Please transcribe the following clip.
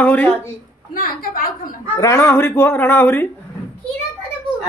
ଆହୁରି। ରାଣ ଆହୁରି କୁହ, ରାଣ ଆହୁରି।